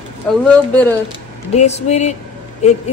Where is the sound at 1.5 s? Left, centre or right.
Left.